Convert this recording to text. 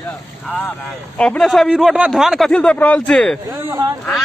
अपने सब ई रोड में धान कथी रोपि रहल छै?